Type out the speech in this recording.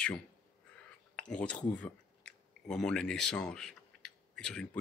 On retrouve au moment de la naissance une certaine